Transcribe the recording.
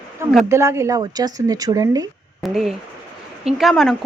ముద్దలాగా ఇలా వచ్చేస్తుంది చూడండి. ఇంకా మనం.